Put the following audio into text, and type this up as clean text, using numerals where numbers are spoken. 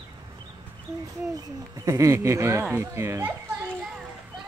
Yeah.